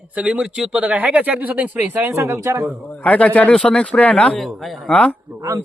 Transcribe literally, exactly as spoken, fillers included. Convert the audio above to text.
सगळी मिरची उत्पादक आहे. आहे का चार दिवसात स्प्रे? सगळ्यांनी सांगा, विचारा. आहे का चार दिवसांनी स्प्रे आहे ना? हा. आम-